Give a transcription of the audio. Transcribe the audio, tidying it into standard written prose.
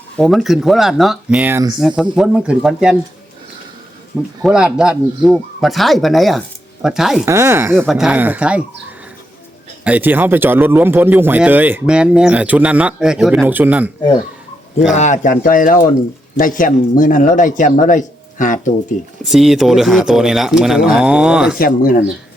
โอ้ มันขึ้นโคราชเนาะ แม่น แม่น ขอนพ้นมันขึ้นขอนแก่น มันโคราชด้านอยู่ปะไทยปะไหนอ่ะ ปะไทย เออ ปะไทย ปะไทย ไอ้ที่เฮาไปจอดรถรวมพลอยู่ห้วยเตย แม่น แม่น เออ ชุดนั้นเนาะ เออ ชุดนั้น โอ้ เป็นนกชุดนั้น เออ ที่ว่าอาจารย์จ้อยแล้วได้แชมป์มื้อนั้น แล้วได้แชมป์ แล้วได้ห้าตัวติ สี่ตัวหรือห้าตัวนี่ละ มื้อนั้น อ๋อ ได้แชมป์มื้อนั้นน่ะ